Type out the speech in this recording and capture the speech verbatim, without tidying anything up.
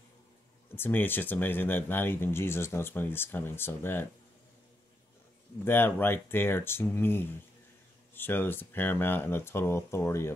To me, it's just amazing that not even Jesus knows when he's coming. So that, that right there, to me, shows the paramount and the total authority of